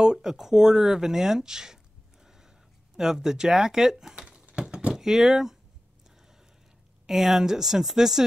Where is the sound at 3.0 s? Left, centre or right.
Centre.